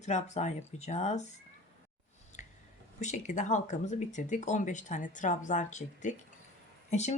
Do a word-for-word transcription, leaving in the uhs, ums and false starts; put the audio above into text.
Trabzan yapacağız. Bu şekilde halkamızı bitirdik. on beş tane trabzan çektik. E şimdi